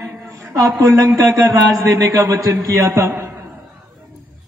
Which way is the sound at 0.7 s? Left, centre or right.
Right.